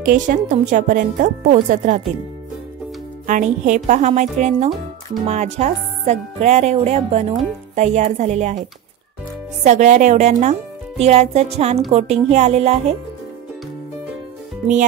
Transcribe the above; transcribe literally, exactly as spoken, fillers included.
Notification तुमच्यापर्यंत पोहोचत राहतील. आणि हे पहा मैत्रिणींनो, माझ्या सगळ्या रेवड्या बनवून तयार झालेल्या आहेत. सगळ्या रेवड्यांना तिळाचं छान कोटिंगही आलेलं आहे. मी.